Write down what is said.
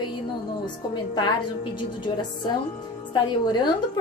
Aí nos comentários um pedido de oração. Estarei orando por